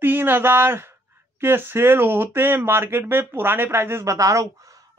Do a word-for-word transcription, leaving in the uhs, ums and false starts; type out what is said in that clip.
तीन हजार के सेल होते हैं मार्केट में, पुराने प्राइसेस बता रहा हूँ।